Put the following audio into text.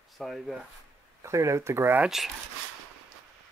So I've cleared out the garage.